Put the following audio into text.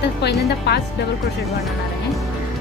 तर पहिल्यांदा 5 double crochet बनवणार आहे.